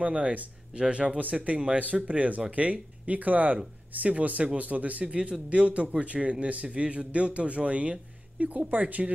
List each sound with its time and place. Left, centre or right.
0.0 s speech: right
1.8 s a man's voice: right